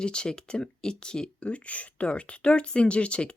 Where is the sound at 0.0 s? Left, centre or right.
Left.